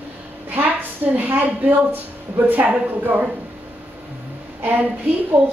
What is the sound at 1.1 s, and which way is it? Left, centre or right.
A woman's voice, right.